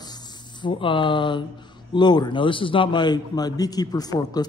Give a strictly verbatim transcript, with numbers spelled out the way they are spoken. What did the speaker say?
uh, loader. Now this is not my, my beekeeper forklift.